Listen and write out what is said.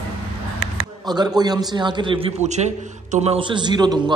अगर कोई हमसे यहाँ के रिव्यू पूछे तो मैं उसे 0 दूंगा।